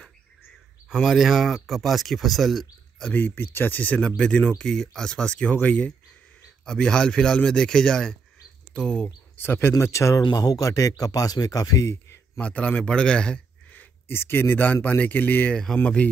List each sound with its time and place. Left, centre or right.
0.9 s speech: centre
3.1 s speech: left; by 9.1 s centre
9.4 s speech: left
12.4 s a man's voice: centre
14.1 s speech: left; by 16.1 s centre